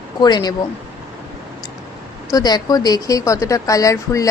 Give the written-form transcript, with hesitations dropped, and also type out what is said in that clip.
করে নেব। তো দেখো, দেখেই কতটা কালারফুল।